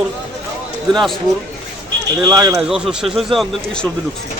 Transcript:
দিনাজপুর এটা লাগে নাই, যশোর শেষ হয়েছে, অন্তত ঈশ্বরদী ঢুকছি।